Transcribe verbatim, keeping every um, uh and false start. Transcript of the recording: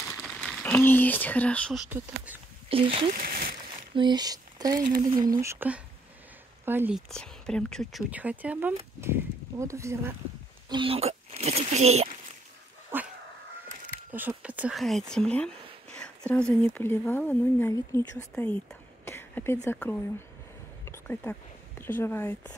Не есть хорошо, что так лежит, но я считаю, надо немножко полить. Прям чуть-чуть хотя бы. Воду взяла немного потеплее. Ой, тоже подсыхает земля. Сразу не поливала, но на вид ничего стоит. Опять закрою. Пускай так приживается.